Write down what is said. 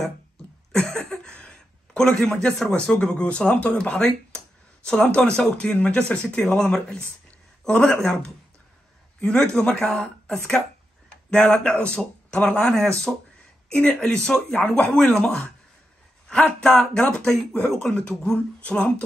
Kulankii Manchester waa soo gabagabo, Southampton u baxday. Southampton saa ogtihiin Manchester City labada mar celis labada ciyaarbo. United markaa iska daala dhaceyso, tabar la-aan heeso, inay celiso yani wax weyn lama aha. Xataa galabtay waxay u qalmato guul Southampton.